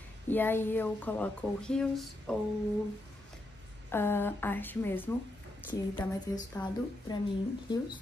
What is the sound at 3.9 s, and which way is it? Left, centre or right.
A woman's voice, centre.